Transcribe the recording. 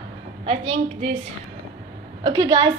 I think this. Okay guys,